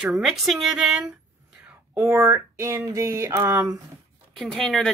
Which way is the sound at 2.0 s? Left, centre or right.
Right.